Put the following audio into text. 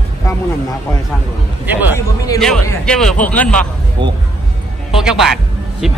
ชั่งน้ำหนัก บ่ให้ชั่งโดน เจ๊เบอร์ เจ๊เบอร์ เจ๊เบอร์พกเงินบ่ พก พกจักบาท